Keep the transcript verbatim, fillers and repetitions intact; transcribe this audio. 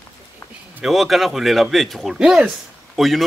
Ewe okana khulela bechukhulu. Yes. Oyuno.